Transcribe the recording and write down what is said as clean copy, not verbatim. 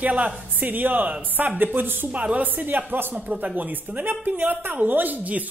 Que ela seria, sabe, depois do Subaru, ela seria a próxima protagonista. Na minha opinião, ela tá longe disso.